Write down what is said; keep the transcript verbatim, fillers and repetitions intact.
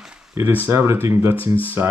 It is everything that's inside.